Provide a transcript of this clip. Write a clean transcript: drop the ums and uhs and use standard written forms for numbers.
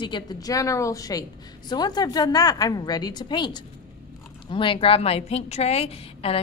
To get the general shape. So once I've done that, I'm ready to paint. I'm going to grab my paint tray and I'm